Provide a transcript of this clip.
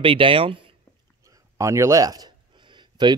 Be down on your left. Food.